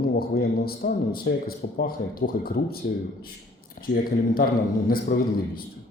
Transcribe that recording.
Умовах воєнного стану це якось попахує трохи корупцією чи як елементарно, ну, несправедливістю.